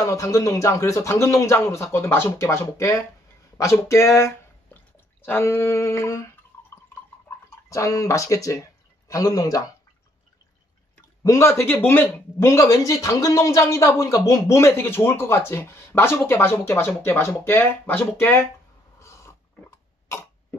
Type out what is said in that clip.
당근 농장. 그래서 당근 농장으로 샀거든. 마셔볼게, 마셔볼게, 마셔볼게. 짠. 짠, 맛있겠지? 당근 농장. 뭔가 되게 몸에, 뭔가 왠지 당근 농장이다 보니까 몸에 되게 좋을 것 같지? 마셔볼게, 마셔볼게, 마셔볼게, 마셔볼게, 마셔볼게.